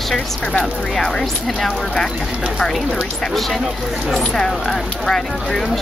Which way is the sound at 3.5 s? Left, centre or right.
Centre.